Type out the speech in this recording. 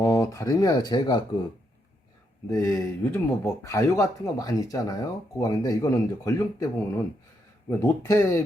다름이 아니라 제가 근데 요즘 뭐 가요 같은 거 많이 있잖아요. 고강인데 이거는 이제 건륭 때 보면은 노태.